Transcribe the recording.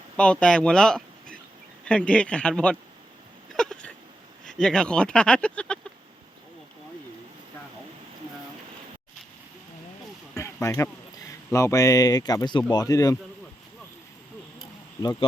เป้าแตกหมดแล้ว กางเกงขาดหมด อยากจะขอทาน ไปครับ เราไปกลับไปสู่บ่อที่เดิม แล้วก็